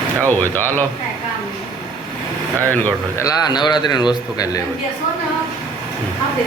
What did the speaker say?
આવું હોય તો હાલો. કાંઈ કામ નહીં. આવીને ગોઠવો. એટલે આ નવરાત્રીની વસ્તુ કઈ લેવી. બેસો ને આપણે.